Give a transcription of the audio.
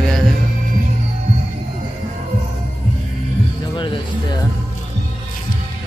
गया, देखो जबरदस्त है यार।